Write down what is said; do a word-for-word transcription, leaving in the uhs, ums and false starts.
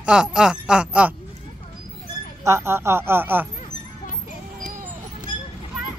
आ आ आ आ आ आ आ आ आ।